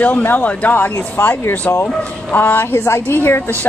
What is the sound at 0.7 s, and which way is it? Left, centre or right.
Speech, left.